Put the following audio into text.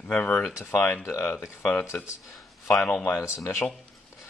Remember to find the components, it's final minus initial.